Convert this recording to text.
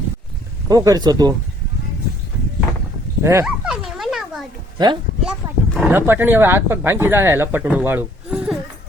શું કરશો તું? હે હે, લપટણી હવે હાથ પગ ભાંગી જાય લપટણું વાળું.